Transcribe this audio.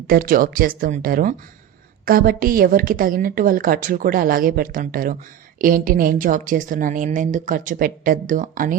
ఇద్దరు జాబ్ చేస్తూ ఉంటారు. కాబట్టి ఎవరికి తగినట్టు వాళ్ళ ఖర్చులు కూడా అలాగే పెడుతుంటారు. ఏంటి నేను జాబ్ చేస్తున్నాను, నేను ఎందుకు ఖర్చు పెట్టద్దు అని.